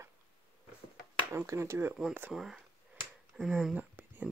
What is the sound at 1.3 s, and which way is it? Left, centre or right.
Speech, right.